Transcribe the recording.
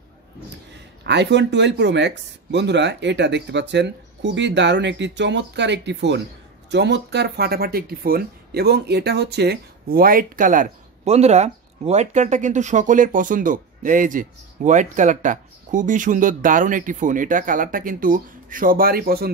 IPhone 12 pro max বন্ধুরা, এটা দেখতে পাচ্ছেন খুবই দারুণ একটি চমৎকার একটি ফোন, চমৎকার ফাটাফাটি একটি ফোন এবং এটা হচ্ছে হোয়াইট কালার। বন্ধুরা, হোয়াইট কালারটা কিন্তু সকলের পছন্দ। এই যে হোয়াইট কালারটা খুবই সুন্দর দারুণ একটি ফোন, এটা কালারটা কিন্তু সবারই পছন্দ।